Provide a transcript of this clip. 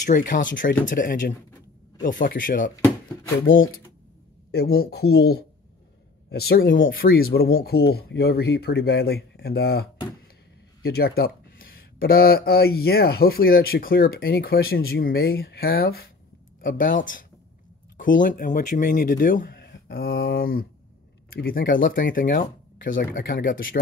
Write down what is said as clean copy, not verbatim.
Straight concentrate into the engine. It'll fuck your shit up. It won't cool. It certainly won't freeze, but it won't cool. You overheat pretty badly and get jacked up. But yeah, hopefully that should clear up any questions you may have about coolant and what you may need to do. If you think I left anything out, because I kind of got distracted.